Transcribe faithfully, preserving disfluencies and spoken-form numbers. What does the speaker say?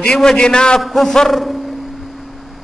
دې وجې نه کفر.